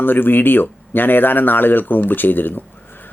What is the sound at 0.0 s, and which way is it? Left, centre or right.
Speech, left.